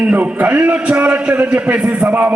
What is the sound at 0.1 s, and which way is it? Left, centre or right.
A man's voice, right.